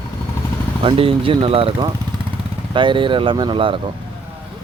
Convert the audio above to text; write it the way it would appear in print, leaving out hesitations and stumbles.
வண்டி இன்ஜின் நல்லாயிருக்கும். டயர் கீர் எல்லாமே நல்லாயிருக்கும்.